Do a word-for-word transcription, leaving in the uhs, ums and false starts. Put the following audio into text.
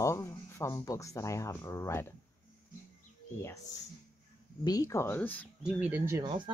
From books that I have read. Yes. Because the reading journals.